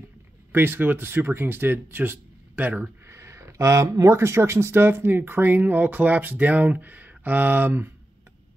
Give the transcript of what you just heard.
Basically what the Super Kings did, just better. More construction stuff. The crane all collapsed down.